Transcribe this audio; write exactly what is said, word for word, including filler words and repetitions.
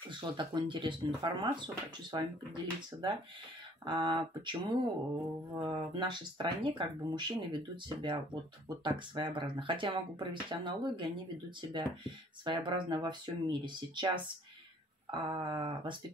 Слышала такую интересную информацию, хочу с вами поделиться, да, а почему в, в нашей стране как бы мужчины ведут себя вот, вот так своеобразно. Хотя я могу провести аналогию, они ведут себя своеобразно во всем мире. Сейчас а, воспитание